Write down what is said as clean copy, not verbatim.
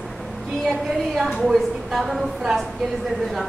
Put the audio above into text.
Que aquele arroz que estava no frasco que eles desejavam.